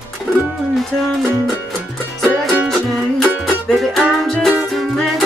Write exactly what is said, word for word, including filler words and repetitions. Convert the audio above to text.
Second chance, baby, I'm just a man.